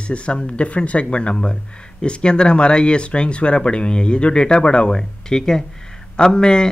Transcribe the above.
Is some different segment number. इसके अंदर हमारा ये स्ट्रिंग्स वगैरह पड़ी हुई है, ये जो डेटा पड़ा हुआ है, ठीक है। अब मैं